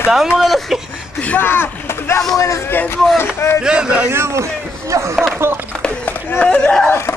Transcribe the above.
זה המורה לסקייטבורד! מה? זה המורה לסקייטבורד! כן, זה אני המורה. יואו!